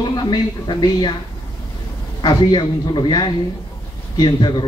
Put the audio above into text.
Solamente salía, hacía un solo viaje, quien se dormía.